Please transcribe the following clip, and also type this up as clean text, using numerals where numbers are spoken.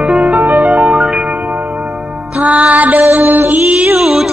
Thà đừng yêu.